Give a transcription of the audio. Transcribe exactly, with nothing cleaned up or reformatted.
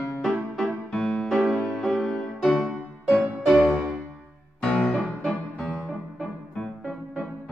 (no speech)